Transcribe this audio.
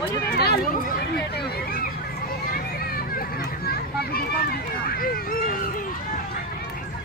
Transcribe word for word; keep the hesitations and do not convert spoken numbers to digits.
പകുതി പകുതി.